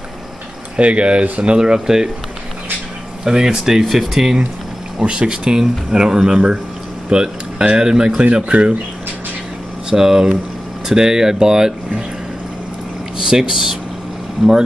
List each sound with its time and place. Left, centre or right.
0.7 s speech: right
1.4 s speech: right
3.3 s speech: centre
4.9 s speech: right
9.8 s speech: centre
13.3 s speech: centre